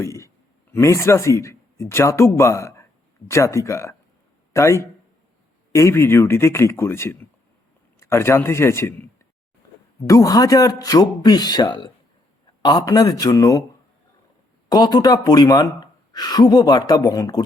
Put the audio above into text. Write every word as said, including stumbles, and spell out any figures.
মেষ রাশির জাতক বা জাতিকা, তাই এই ভিডিওটিতে ক্লিক করেছেন আর জানতে চাইছেন দু হাজার চব্বিশ সাল আপনাদের জন্য কতটা পরিমাণ শুভ বার্তা বহন করতে।